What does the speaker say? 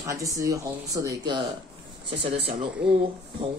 它就是一个红色的一个小小的小人物，红。